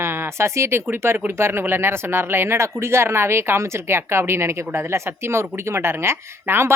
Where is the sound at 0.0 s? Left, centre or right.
Right.